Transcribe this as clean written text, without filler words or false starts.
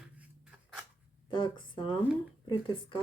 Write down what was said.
Так само притискаю.